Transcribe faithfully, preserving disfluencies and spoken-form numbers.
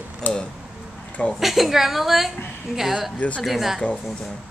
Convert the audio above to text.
Uh, cough one time. Grandma look? Okay, I'll, Give, give Grandma I'll do that. A cough one time.